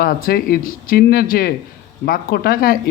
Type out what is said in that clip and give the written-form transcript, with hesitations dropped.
আছে, এই চিহ্নের যে বাক্যটা।